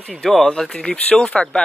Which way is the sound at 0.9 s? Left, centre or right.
Left.